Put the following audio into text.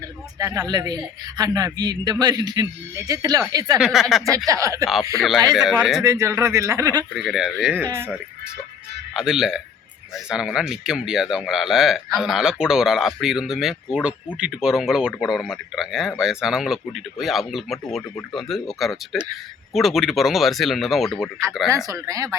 இருந்துச்சுன்னா நல்லதே. ஆனா இந்த மாதிரி நிஜத்துல வயசான செட் ஆகாது. அப்படியெல்லாம் வயசை கிடையாது. குறைச்சதேன்னு சொல்றது எல்லாரும். அப்படி கிடையாது. சாரி, அது இல்லை, வயசானவங்கன்னா நிற்க முடியாது அவங்களால. அதனால கூட ஒரு ஆள். அப்படி இருந்துமே கூட கூட்டிட்டு போறவங்கள ஓட்டு போட விட மாட்டேங்கிறாங்க. வயசானவங்கள கூட்டிட்டு போய் அவங்களுக்கு மட்டும் ஓட்டு போட்டுட்டு வந்து உட்கார வச்சுட்டு கூட கூட்டிட்டு போறவங்க வரிசையில் நின்று தான் ஓட்டு போட்டுட்டு இருக்கிறாங்க. அதான் சொல்றேன்.